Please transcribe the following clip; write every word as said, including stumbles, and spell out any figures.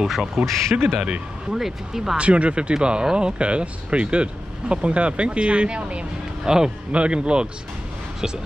Shop called Sugar Daddy. two hundred fifty baht. two hundred fifty baht. Oh, okay, that's pretty good. ขอบคุณครับ, thank you. Channel name? Oh, Mergen Vlogs. It's just